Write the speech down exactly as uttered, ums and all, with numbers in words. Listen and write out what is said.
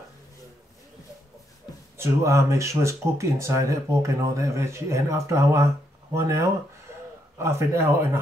To uh, make sure it's cooked inside that pork and all that veggie. And after one, one hour, half an hour and a